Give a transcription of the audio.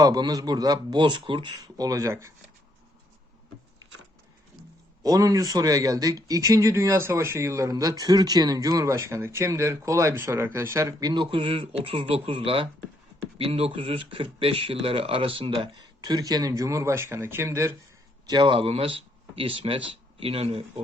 Cevabımız burada Bozkurt olacak. 10. soruya geldik. İkinci Dünya Savaşı yıllarında Türkiye'nin Cumhurbaşkanı kimdir? Kolay bir soru arkadaşlar. 1939 ile 1945 yılları arasında Türkiye'nin Cumhurbaşkanı kimdir? Cevabımız İsmet İnönü.